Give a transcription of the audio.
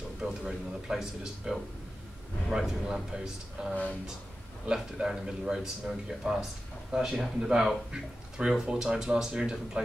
Sort of build the road in another place. They just built right through the lamppost and left it there in the middle of the road so no one could get past. That actually happened about 3 or 4 times last year in different places.